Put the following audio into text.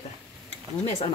Mo mes.